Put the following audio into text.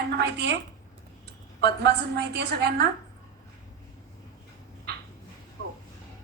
माहिती आहे? पद्मासन माहिती आहे सगळ्यांना? हो.